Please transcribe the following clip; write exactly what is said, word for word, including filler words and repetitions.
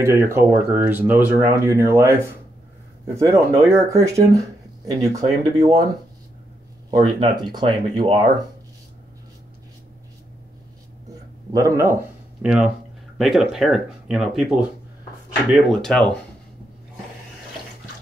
Of your coworkers and those around you in your life, if they don't know you're a Christian and you claim to be one, or not that you claim, but you are, let them know. You know, make it apparent. You know, people should be able to tell.